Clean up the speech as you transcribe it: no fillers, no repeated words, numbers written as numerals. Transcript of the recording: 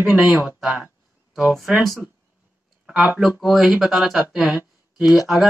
भी नहीं होता है। तो फ्रेंड्स, आप लोग को यही बताना चाहते हैं कि अगर।